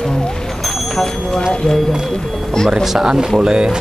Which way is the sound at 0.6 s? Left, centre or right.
Centre.